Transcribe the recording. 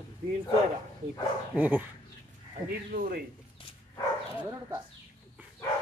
Beans തരാം. 200.